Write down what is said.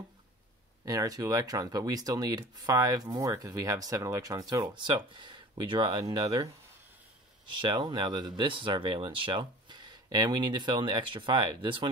And our 2 electrons, but we still need 5 more because we have 7 electrons total. So we draw another shell. Now that this is our valence shell, and we need to fill in the extra 5. This one